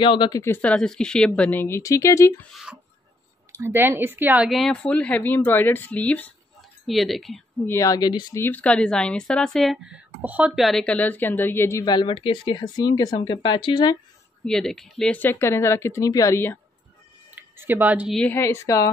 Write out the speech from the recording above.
गया होगा कि किस तरह से इसकी शेप बनेगी, ठीक है जी। Then इसके आगे हैं full heavy embroidered sleeves. ये देखें, ये आगे जी स्लीव्स का डिज़ाइन इस तरह से है, बहुत प्यारे कलर्स के अंदर ये जी वेलवेट के इसके हसीन किस्म के पैचेस हैं। ये देखें, लेस चेक करें ज़रा कितनी प्यारी है। इसके बाद ये है इसका।